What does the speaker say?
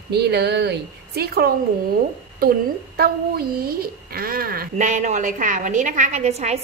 นี่เลยซี่โครงหมูตุ๋นเต้าหู้ยี้ แน่นอนเลยค่ะ วันนี้นะคะกันจะใช้